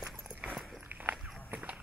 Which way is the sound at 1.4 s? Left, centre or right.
Right.